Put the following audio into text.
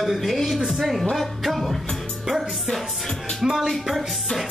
They ain't the same, what? Come on. Percocets, Molly Percocets.